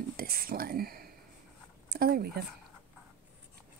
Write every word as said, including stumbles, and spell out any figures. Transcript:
This one. Oh, there we go.